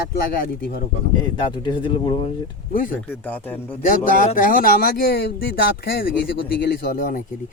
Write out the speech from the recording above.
দাঁত লাগা দিতে পারো কলম। এই দাঁত উঠেছে দিল বুড়ো মানুষের। বুঝছো? দাঁত দাঁত এখন আমাকে দাঁত খাই গেছে করতে গেলে চলে অনেকেরই।